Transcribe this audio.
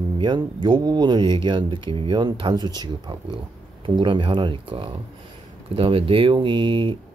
요 부분을 얘기한 느낌이면 단수 취급하고요. 동그라미 하나니까. 그 다음에 내용이.